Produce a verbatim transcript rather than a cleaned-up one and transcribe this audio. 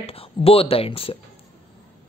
Both the ends.